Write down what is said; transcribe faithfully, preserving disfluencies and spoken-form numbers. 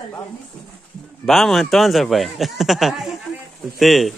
Vamos entonces, pues. Sí.